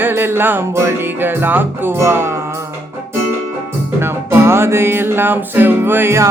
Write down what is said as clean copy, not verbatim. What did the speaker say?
எல்லாம் வழிகளாக்குவார், நம் பாதையெல்லாம் செவ்வையா.